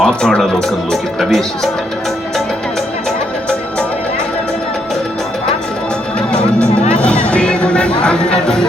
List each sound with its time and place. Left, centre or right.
0.0 s music: centre
1.2 s speech: centre
6.9 s music: left